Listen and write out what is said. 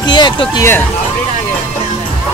किए, एक तो किए।